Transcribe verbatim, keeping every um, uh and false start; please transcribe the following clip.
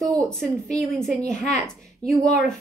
thoughts and feelings in your head. You are